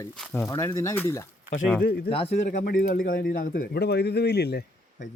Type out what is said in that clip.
അവിടെ അതിന് തിന്നാൻ കിട്ടിയില്ല. പക്ഷേ ഇത് ലാസ്റ്റ് ഇത് എടുക്കാൻ വേണ്ടി ഇത് തള്ളി കളയേണ്ടി ഇതിനകത്ത് കയറി. ഇവിടെ വൈദ്യുത വേലിയല്ലേ?